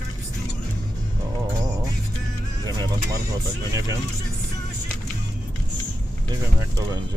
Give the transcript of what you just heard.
O. Ziemia rozmarzła, także nie wiem. Nie wiem, jak to będzie.